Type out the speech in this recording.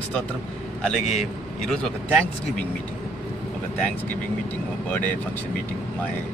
స్తోత్రం. అలాగే ఈరోజు ఒక thanks giving meeting, birthday function meeting. My